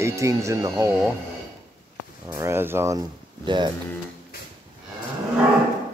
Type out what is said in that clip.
18's in the hole, or as on deck.